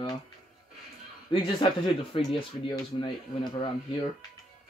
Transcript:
We just have to do the 3DS videos whenever I'm here.